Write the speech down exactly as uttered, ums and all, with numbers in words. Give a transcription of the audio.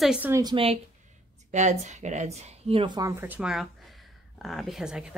I still need to make beds. I got Ed's uniform for tomorrow uh, because I get